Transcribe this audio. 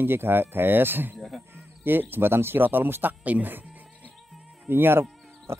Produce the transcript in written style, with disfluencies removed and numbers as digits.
Iki guys. Iki jembatan Sirotol Mustaqim. Ini arep.